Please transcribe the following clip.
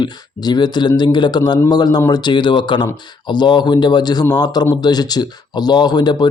ജീവിതത്തിൽ എന്തെങ്കിലുമൊക്കെ നന്മകൾ നമ്മൾ ചെയ്തു വെക്കണം. അള്ളാഹുവിന്റെ വജ്ഹ് മാത്രം ഉദ്ദേശിച്ച്, അള്ളാഹുവിന്റെ.